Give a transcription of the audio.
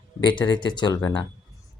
ব্যাটারিতে চলবে না।